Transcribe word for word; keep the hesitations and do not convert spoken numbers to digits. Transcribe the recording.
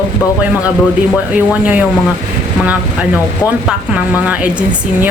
Bago kayo mag-abroad, iwan, iwan nyo yung mga mga ano, contact ng mga agency niyo.